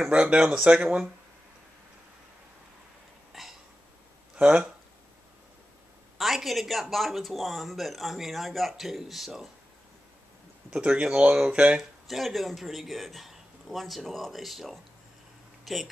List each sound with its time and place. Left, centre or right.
0.1 s speech: centre
3.4 s burping: centre
4.4 s speech: right
6.1 s speech: centre
10.7 s speech: centre
12.1 s speech: centre